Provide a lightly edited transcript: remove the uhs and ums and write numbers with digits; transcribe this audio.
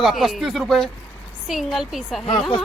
बघा, 35 रुपये. Single piece आहे ना?